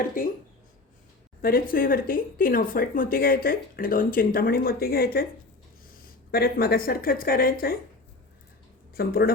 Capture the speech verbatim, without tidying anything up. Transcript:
वरती परत सुईवरती तीन ऑफवाईट मोती घ्यायचे आहेत आणि दोन चिंतामणी मोती घ्यायचे आहेत. परत मगासारखंच करायचं आहे. संपूर्ण.